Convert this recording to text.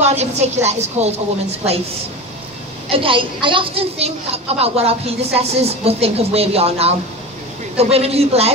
One in particular is called A Woman's Place. Okay, I often think about what our predecessors would think of where we are now. The women who bled.